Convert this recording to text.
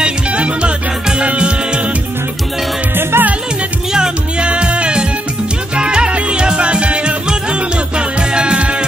Eba le ne tumi ya mie. Dadi ya ba na ya motu mi kpɔ ya.